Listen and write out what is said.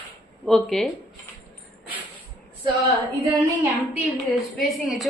Okay. So இது வந்து இங்கே எம்டி ஸ்பேஸ் இங்கே.